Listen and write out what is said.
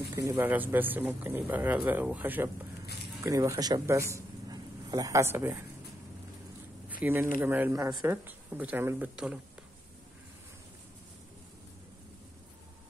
ممكن يبقى غاز بس، ممكن يبقى غاز وخشب، ممكن يبقى خشب بس، على حسب يعني. في منه جميع المقاسات وبيتعمل بالطلب.